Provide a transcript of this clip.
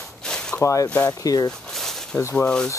Quiet back here as well as